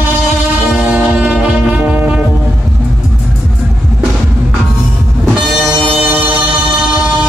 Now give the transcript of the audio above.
(no speech)